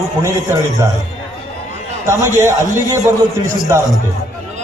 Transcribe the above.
ಪುಣೆಗೆ ತೆರಳಿದ್ದಾರೆ. ತಮಗೆ ಅಲ್ಲಿಗೆ ಬರಲು ತಿಳಿಸಿದ್ದಾರಂತೆ.